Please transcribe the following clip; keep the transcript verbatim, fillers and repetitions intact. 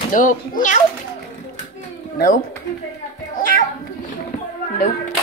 Nope. Nope. Nope. Nope.